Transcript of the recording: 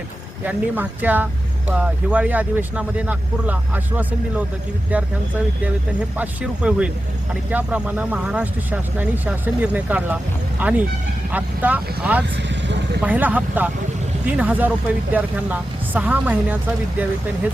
यांनी मागच्या हिवाळी अधिवेशनामध्ये नागपूरला आश्वासन दिलं होतं की विद्यार्थ्यांचं विद्यावेतन हे 500 रुपये होईल आणि त्याप्रमाणे महाराष्ट्र शासनाने शासन निर्णय काढला आणि आत्ता आज पहिला हप्ता 3000 रुपये विद्यार्थ्यांना 6 महिन्याचा विद्यावेतन हे.